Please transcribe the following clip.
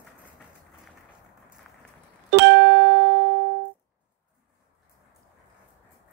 (no speech)